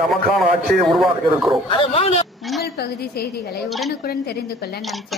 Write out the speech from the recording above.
நமக்கான ஆட்சியை உருவாக்க இருக்கிறோம். உங்கள் பகுதி செய்திகளை உடனுக்குடன் தெரிந்து கொள்ள நம்.